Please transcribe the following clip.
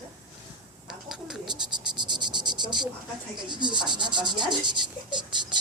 아, 거꾸로예요? 여보, 아까 자기가 입은 거 맞나? 나 미안해.